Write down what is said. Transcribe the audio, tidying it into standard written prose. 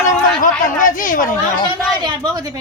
เขาตั้งเวทีบ่นี่ เอาเจ้าน้อยแดดบ่ก็สิไป